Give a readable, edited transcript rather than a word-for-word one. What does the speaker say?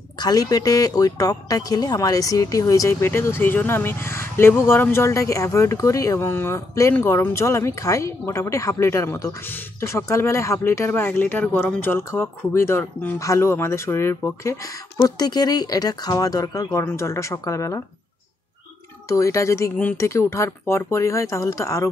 খালি পেটে ওই টকটা খেলে আমার অ্যাসিডিটি হয়ে যায় পেটে, তো সেই জন্য আমি লেবু গরম জলটাকে অ্যাভয়েড করি এবং প্লেন গরম জল আমি খাই মোটামুটি হাফ লিটার মতো। তো সকালবেলায় হাফ লিটার বা 1 লিটার গরম জল খাওয়া খুবই ভালো আমাদের শরীরের পক্ষে, প্রত্যেকেরই এটা খাওয়া দরকার গরম জলটা সকালবেলা। তো এটা যদি ঘুম থেকে ওঠার পরপরই হয় তাহলে তো আরও।